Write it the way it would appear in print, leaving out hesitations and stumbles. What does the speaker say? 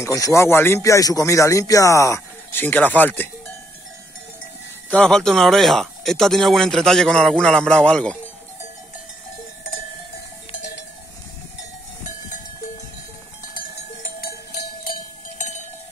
Con su agua limpia y su comida limpia, sin que la falte. Esta la falta una oreja. Esta tiene algún entretalle con algún alambrado o algo.